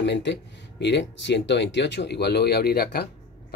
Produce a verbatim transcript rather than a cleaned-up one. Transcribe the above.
Miren, ciento veintiocho, igual lo voy a abrir acá.